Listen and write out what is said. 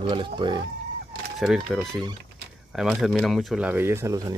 Duda les puede servir, pero sí. Además se admira mucho la belleza de los animales.